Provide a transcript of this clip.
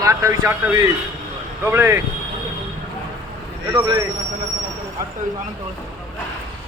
28 28 Dhoble, हे ढोबळे. 28 अनंत.